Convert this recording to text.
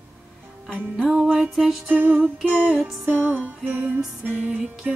I know I tend to get so insecure.